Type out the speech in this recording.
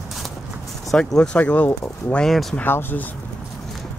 It's like, looks like a little land, some houses.